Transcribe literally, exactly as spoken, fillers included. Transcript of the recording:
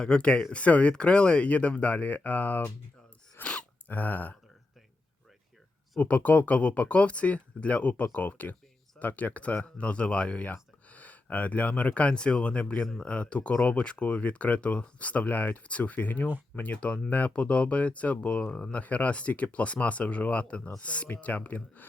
Так, окей, все, відкрили, їдемо далі. А, а, упаковка в упаковці для упаковки. Так як це називаю я. Е, Для американців вони, блін, е, ту коробочку відкриту вставляють в цю фігню. Мені то не подобається, бо нахера стільки пластмаси вживати на сміття, блін.